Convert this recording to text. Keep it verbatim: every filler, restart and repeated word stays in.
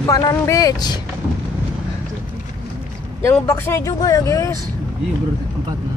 Panan Beach. Jangan lupa kesini juga ya guys. Iya, bro, tempat.